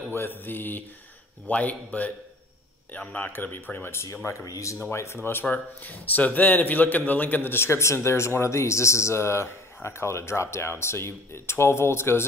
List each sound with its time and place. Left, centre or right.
0.1 s a man's voice: left
3.9 s speech: left
4.5 s speech: left
4.9 s speech: left
5.4 s a man's voice: left